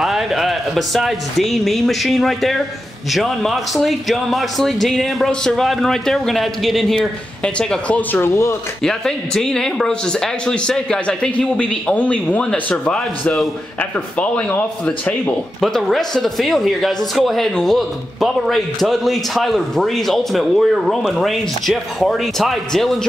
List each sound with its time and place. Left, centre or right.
0.0 s speech: centre
8.2 s speech: left
8.8 s speech: centre
15.6 s speech: centre